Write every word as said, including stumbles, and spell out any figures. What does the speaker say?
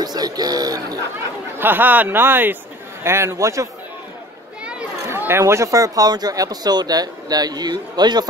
Second. Haha, nice. And what's your and what's your favorite Power Ranger episode that that you? What is your